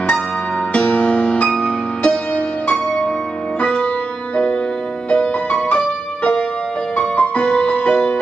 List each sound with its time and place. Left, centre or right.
0.7 s music: left
2.3 s music: left
5.1 s music: left
7.0 s music: left